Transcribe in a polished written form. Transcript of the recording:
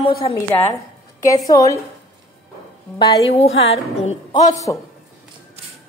Vamos a mirar que Sol va a dibujar un oso.